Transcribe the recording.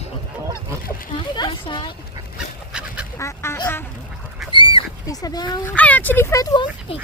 That's right. Isabel. I actually fed one.